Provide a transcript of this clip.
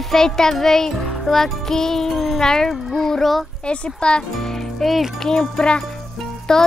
Prefeita veio aqui e inaugurou esse parquinho para todo.